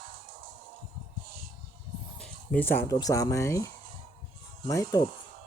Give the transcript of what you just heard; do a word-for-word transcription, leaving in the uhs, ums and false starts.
มีสามตบสามไหม ไม่ตบ